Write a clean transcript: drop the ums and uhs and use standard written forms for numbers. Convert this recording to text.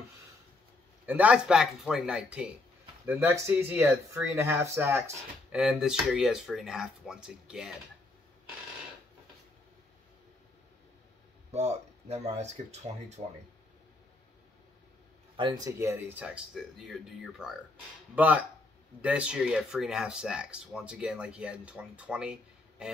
And that's back in 2019. The next season he had 3.5 sacks, and this year he has 3.5 once again. Well, never mind, I skipped 2020. I didn't think he had any sacks the year prior. But this year he had 3.5 sacks, once again, like he had in 2020.